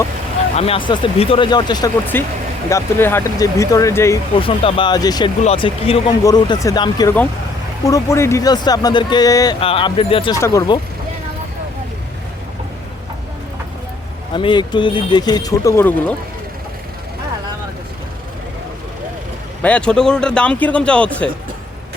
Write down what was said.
আমি আস্তে আস্তে ভিতরে যাওয়ার চেষ্টা করছি। গাবতলীর হাটের যে ভিতরের যে পোর্শনটা বা যে শেডগুলো আছে, কীরকম গরু উঠেছে, দাম কীরকম, পুরোপুরি ডিটেলসটা আপনাদেরকে আপডেট দেওয়ার চেষ্টা করব। আমি একটু যদি দেখি এই ছোট গরুগুলো। ভাইয়া, ছোট গরুটার দাম কীরকম চাওয়া হচ্ছে?